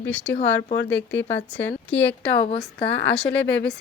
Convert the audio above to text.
বৃষ্টি হওয়ার পর দেখতেই পাচ্ছেন কি একটা অবস্থা। আসলে ভেবেছি।